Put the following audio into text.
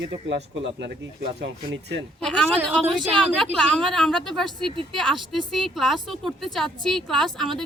তো ক্লাস খোলা, আপনারা কি ক্লাসে অংশ নিচ্ছেন? হ্যাঁ, আমাদের অবশ্যই আমরা তো ভার্সিটিতে আসতেছি, ক্লাসও করতে চাচ্ছি। ক্লাস আমাদের।